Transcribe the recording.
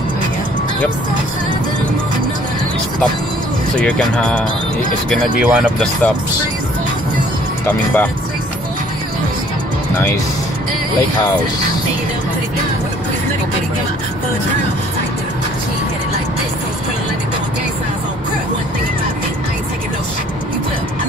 Yep. Stop. So you can, it's gonna be one of the stops coming back. Nice lighthouse.